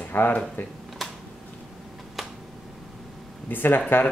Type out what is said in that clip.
Arte. Dice la carta.